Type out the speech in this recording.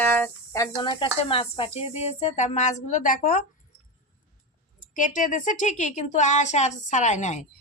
একজনের কাছে মাছ পাঠিয়ে দিয়েছে। তা মাছগুলো দেখো কেটে দিয়েছে ঠিকই, কিন্তু আঁশ আর ছাড়াই নাই।